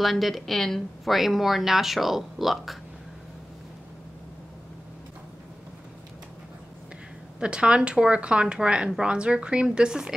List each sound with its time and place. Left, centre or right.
0.0 s speech: centre
7.3 s speech: centre